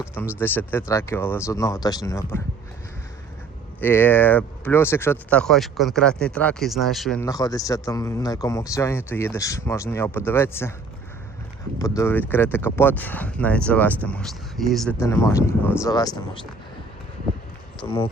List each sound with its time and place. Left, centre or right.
0.3 s speech: centre
3.8 s speech: centre
11.8 s speech: centre
17.7 s speech: centre